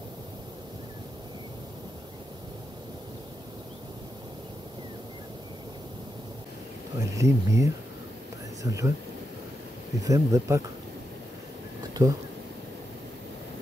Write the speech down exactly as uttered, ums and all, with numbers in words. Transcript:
Ta lim mirë, ta izolojmë, i vëmë dhe pak këto.